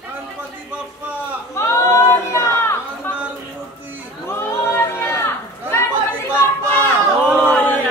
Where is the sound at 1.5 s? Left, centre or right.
Left.